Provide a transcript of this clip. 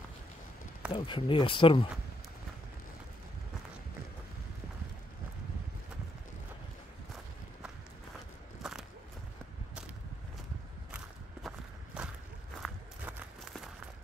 Dobro, nije strmo.